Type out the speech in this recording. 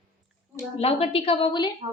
लावू का टीका बाबूले?